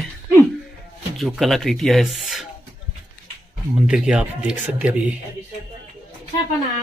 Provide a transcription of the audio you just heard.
जो कलाकृतियाँ है इस मंदिर की आप देख सकते हैं अभी।